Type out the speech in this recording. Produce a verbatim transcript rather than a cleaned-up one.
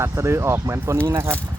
ตัดสะดือออกเหมือนตัวนี้นะครับ